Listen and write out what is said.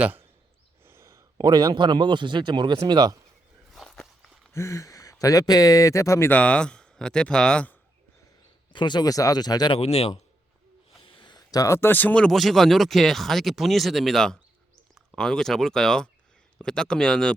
자, 올해 양파는 먹을 수 있을지 모르겠습니다. 자, 옆에 대파입니다. 대파 풀 속에서 아주 잘 자라고 있네요. 자, 어떤 식물을 보시건 이렇게 하얗게 분이 있어야 됩니다. 아, 여기 잘 보일까요? 이렇게 닦으면.